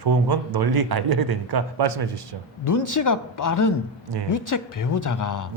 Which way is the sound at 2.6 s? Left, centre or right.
Left.